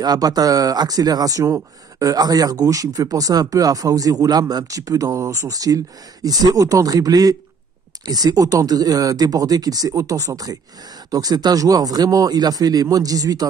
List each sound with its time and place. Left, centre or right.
0.0 s speech: right